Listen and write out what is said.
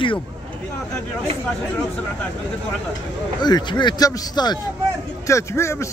اليوم؟ كنبيعوا ب 16، نبيعوا ب 17، ما نكذبوا على الله. اي تبيع حتى ب 16، تبيع ب.